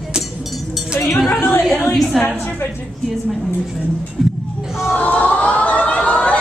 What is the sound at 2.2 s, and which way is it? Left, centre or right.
Speech, centre.